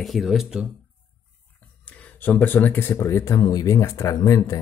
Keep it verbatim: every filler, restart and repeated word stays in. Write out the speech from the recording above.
Elegido esto son personas que se proyectan muy bien astralmente.